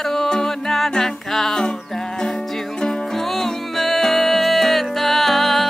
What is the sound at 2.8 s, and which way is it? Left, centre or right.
Music, centre.